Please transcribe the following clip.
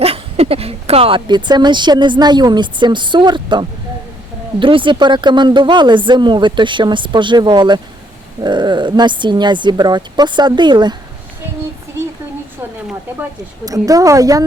Капі. Це ми ще не знайомі з цим сортом. Друзі порекомендували зимове, то, що ми споживали, насіння зібрати. Посадили. Ще ні цвіту, нічого нема. Ти бачиш, куди? Да, я.